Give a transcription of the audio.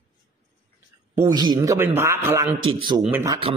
ปู่หินก็เป็นพระพลังจิตสูงเป็นพระธรรม